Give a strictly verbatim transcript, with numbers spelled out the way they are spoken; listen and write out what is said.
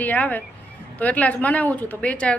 આવે તો એટલા જ બનાવું છું. તો બે ચાર.